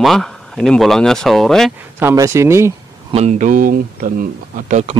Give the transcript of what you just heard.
Ini bolangnya sore sampai sini mendung dan ada.